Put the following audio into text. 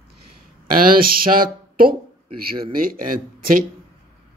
Un château, je mets un T.